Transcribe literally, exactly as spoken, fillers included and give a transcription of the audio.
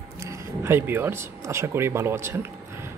Hi viewers, আশা করি ভালো আছেন।